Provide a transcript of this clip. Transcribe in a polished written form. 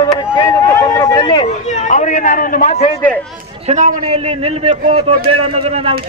ಕೇಳಿದಂತ ಸಂದರ್ಭದಲ್ಲಿ ಅವರಿಗೆ ನಾನು ಒಂದು ಮಾತು ಹೇಳಿದ್ದೆ, ಚುನಾವಣೆಯಲ್ಲಿ ನಿಲ್ಲಬೇಕು ಅಥವಾ ಬೇಡ ಅನ್ನೋದನ್ನ ನಾವು.